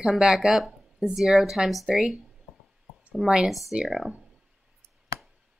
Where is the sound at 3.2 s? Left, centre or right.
Centre.